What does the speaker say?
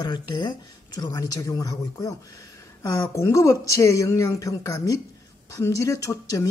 때 주로 많이 적용을 하고 있고요. 공급업체 역량평가 및 품질의 초점이.